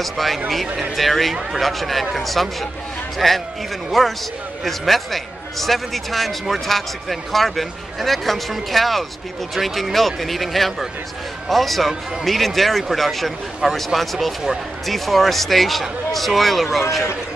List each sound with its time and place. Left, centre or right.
0.0 s a man's voice: centre